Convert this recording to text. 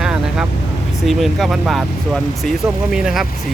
5 นะครับ 49,000 บาท ส่วนสีส้มก็มีนะครับสี